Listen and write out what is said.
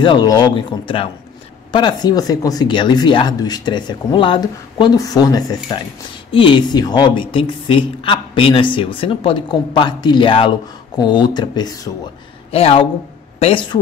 Logo encontrar um, para assim você conseguir aliviar do estresse acumulado quando for necessário. E esse hobby tem que ser apenas seu, você não pode compartilhá-lo com outra pessoa. É algo pessoal.